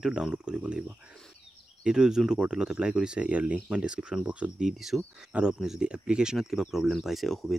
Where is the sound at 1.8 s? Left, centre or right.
Centre.